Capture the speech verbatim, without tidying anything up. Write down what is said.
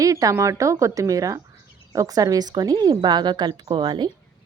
Tomato, కొత్తిమీర ఒకసారి వేసుకొని బాగా కలుపుకోవాలి.